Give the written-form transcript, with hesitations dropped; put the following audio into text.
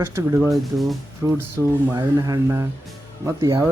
ಅಷ್ಟು ಗಿಡಗಳಿದ್ದು, ಫ್ರೂಟ್ಸು, ಮಾವಿನ ಹಣ್ಣು ಮತ್ತು ಯಾವ.